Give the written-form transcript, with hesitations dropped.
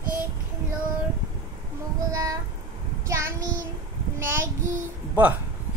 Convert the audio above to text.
Egg roll, Mogla, chowmein, Maggi. বাহ।